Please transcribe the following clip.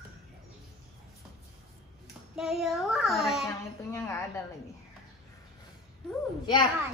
Korek yang itunya nggak ada lagi. Siap.